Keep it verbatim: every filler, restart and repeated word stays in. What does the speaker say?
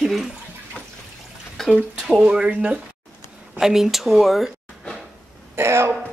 Kidding. Cotorn. I mean Tor. Ow.